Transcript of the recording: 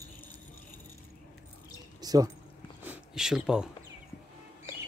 Все, исчерпал.